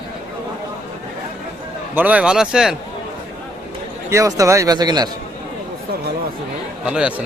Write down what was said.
বড় ভাই ভালো আছেন? কি অবস্থা ভাই বেচা কেনার? অবস্থা ভালো আছে ভাই। ভালোই আছেন।